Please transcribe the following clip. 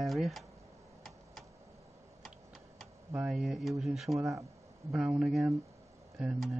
Area by using some of that brown again and